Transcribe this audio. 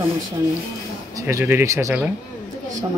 সমস্যা নেই। সে যদি রিক্সা চালায়? সমস্যা।